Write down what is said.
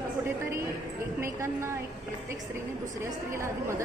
कुठेतरी एकमेकांना, एक प्रत्येक स्त्रीने दुसऱ्या स्त्रीला आधी मदत.